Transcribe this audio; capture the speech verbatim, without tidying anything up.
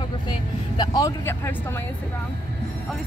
Photography. They're all gonna get posted on my Instagram. Obviously.